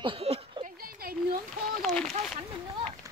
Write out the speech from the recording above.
Cái dây này nướng khô rồi thì sao sắn được nữa.